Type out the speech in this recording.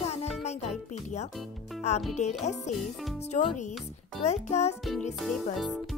Channel My Guidepedia. आप detailed essays, stories, 12th class English syllabus.